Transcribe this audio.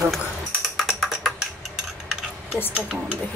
হোক। টেস্টটা কেমন দেখি।